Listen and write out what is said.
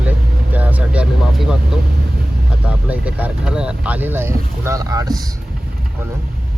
त्यासाठी आम्ही माफी मागतो. आता आपला इथे कारखाना आलेला आहे, कुणाल आर्ट्स म्हणून.